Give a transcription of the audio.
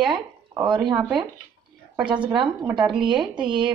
है और यहाँ पे 50 ग्राम मटर लिए। तो ये।